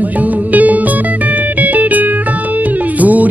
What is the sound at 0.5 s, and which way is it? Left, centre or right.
Music, right.